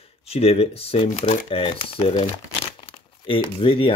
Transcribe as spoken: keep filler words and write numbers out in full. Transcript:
Ci deve sempre essere. E vediamo.